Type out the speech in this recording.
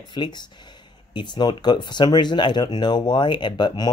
Netflix. It's not good for some reason, I don't know why, but